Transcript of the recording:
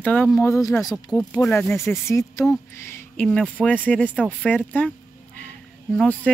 De todos modos las ocupo, las necesito y me fue a hacer esta oferta. No sé.